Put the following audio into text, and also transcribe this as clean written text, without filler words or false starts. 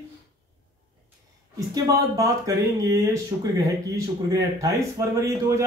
इसके बाद बात करेंगे शुक्र ग्रह की। शुक्र ग्रह 28 फरवरी